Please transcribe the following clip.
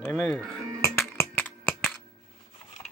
They move.